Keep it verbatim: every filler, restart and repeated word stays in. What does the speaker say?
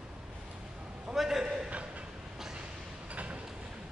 構えて。